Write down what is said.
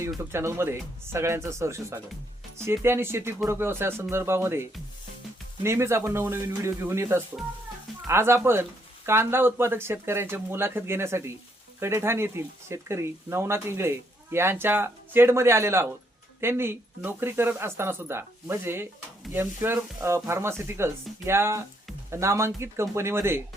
YouTube चॅनलमध्ये सगळ्यांचं सहर्ष स्वागत. शेती आणि शेतीपूरक व्यवसायासंदर्भामध्ये नेहमीच आपण नवनवीन व्हिडिओ घेऊन येत असतो. आज आपण कांदा उत्पादक शेतकऱ्यांच्या मुलाखत घेण्यासाठी कडेठाण येथील शेतकरी नवनाथ इंगळे यांच्या शेडमध्ये आलेलो आहोत. त्यांनी नोकरी करत असताना सुद्धा, म्हणजे एमक्युअर फार्मास्युटिकल्स या नामांकित कंपनीमध्ये.